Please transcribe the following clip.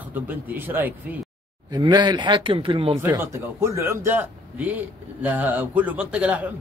اخطب بنتي، إيش رأيك فيه؟ إنها الحاكم في المنطقة. في المنطقة، وكل عمده لها، وكل منطقة لها عمده.